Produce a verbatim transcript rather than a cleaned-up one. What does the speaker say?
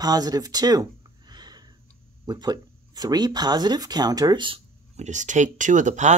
Positive two. We put three positive counters. We just take two of the positive.